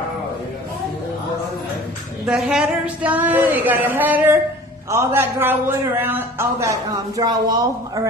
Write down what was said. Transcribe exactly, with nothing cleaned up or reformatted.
The header's done. You got a header. All that dry wood around, all that um, drywall around.